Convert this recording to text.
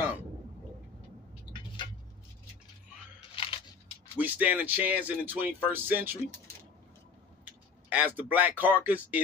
We stand a chance in the 21st century as the Black Caucus.